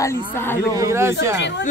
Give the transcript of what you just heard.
Gracias.